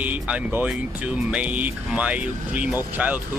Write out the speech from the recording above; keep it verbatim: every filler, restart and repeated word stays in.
I'm going to make my dream of childhood.